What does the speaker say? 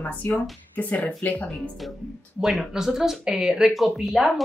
Que se reflejan en este documento? Bueno, nosotros recopilamos.